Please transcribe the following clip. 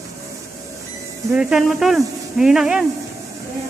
Bilisan mo, tol. Mahina yan.